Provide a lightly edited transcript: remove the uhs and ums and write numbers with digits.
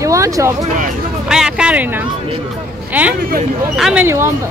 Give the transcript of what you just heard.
You want chop? Oya carry now. Eh? How many you want?